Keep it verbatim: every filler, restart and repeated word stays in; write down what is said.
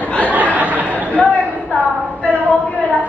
No me gustaba, pero obvio era.